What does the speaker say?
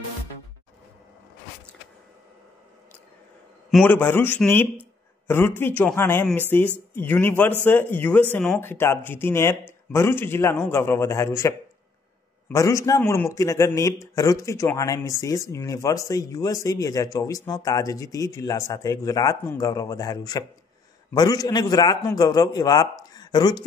મૂળ ભરૂચની ઋત્વી ચૌહાણે મિસિસ યુનિવર્સ યુએસએનો ખિતાબ જીતીને ભરૂચ જિલ્લાનું ગૌરવ વધાર્યું છે. ભરૂચના મૂળ મુક્તિનગરની ઋત્વી ચૌહાણે Mrs universe USA 2024નો તાજ જીતી જિલ્લા સાથે ગુજરાતનું ગૌરવ વધાર્યું છે. ભરૂચ અને ગુજરાતનું ગૌરવ એવા ઋત્વી.